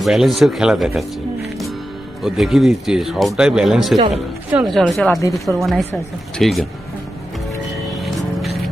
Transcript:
ব্যালেন্সের খেলা দেখাচ্ছে, ও দেখিয়ে দিচ্ছে সবটাই ব্যালেন্সের খেলা। চলো চলো চলো, আর দেরি করবো না, এসো এসো। ঠিক আছে।